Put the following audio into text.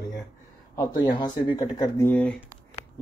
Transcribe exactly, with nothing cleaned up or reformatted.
है। अब तो यहाँ से भी कट कर दिए।